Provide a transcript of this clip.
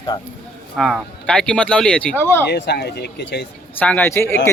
हां, काय किंमत लावली याची? हे सांगायचे 41. सांगायचे.